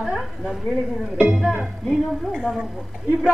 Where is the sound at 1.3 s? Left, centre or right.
Centre.